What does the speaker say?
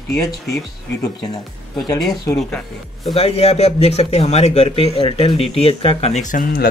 DTH tips YouTube channel. तो चलिए शुरू करते हैं। तो गाइस यहाँ पे आप देख सकते हैं हमारे घर पे एयरटेल DTH का कनेक्शन।